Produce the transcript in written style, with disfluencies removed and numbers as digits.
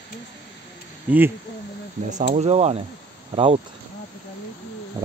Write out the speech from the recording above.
И не само желание, работа.